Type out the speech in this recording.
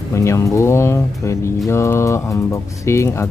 Menyambung video unboxing.